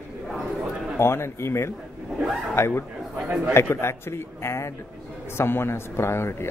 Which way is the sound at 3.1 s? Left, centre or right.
Right.